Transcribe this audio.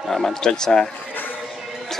បានចុចសារ។